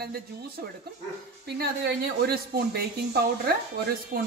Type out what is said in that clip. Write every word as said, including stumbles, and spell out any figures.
അതിന്റെ ജ്യൂസും എടുക്കും. പിന്നെ അത് കഴിഞ്ഞ് ഒരു spoon baking powder, ഒരു സ്പൂൺ.